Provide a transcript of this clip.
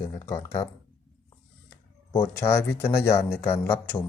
ตือนกันก่อนครับ โปรดใช้วิจารณญาณในการรับชม